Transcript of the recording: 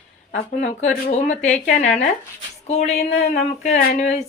അപ്പം നമുക്കൊരു റൂം തേക്കാനാണ്. സ്കൂളിൽ നിന്ന് നമുക്ക് അനുവദിച്ച.